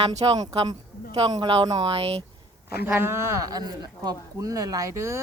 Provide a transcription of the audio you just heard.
ามช่องคำช่องเราหน่อยคำพัน จ้าอันขอบคุณหลาย ๆ เด้อ